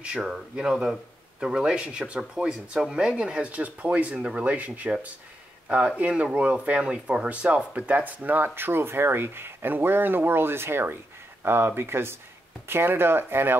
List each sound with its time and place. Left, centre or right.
0.0 s speech: centre; by 13.6 s right